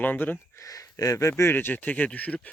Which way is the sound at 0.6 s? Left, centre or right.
Left.